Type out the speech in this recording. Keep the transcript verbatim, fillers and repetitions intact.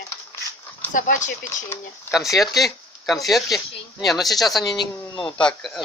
Собачье печенье. Конфетки? Конфетки? Печенье. Не, ну сейчас они не, ну так,